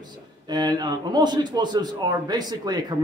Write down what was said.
And emulsion explosives are basically a